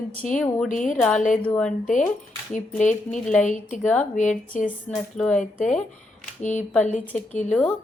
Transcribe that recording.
నుంచి ఊడి రాలేదు అంటే ఈ ప్లేట్ని లైట్గా వేడి చేసినట్లు అయితే ఈ పల్లి చెక్కీలు.